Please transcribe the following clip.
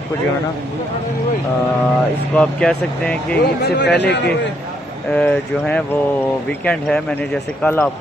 जो है ना, इसको आप कह सकते हैं कि ईद से पहले के जो हैं वो वीकेंड है। मैंने जैसे कल आपको।